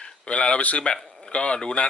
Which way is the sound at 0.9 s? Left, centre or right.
Left.